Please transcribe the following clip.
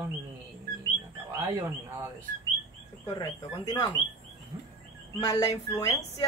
Ni a caballos, ni nada de eso. Es correcto. Continuamos. Más la influencia.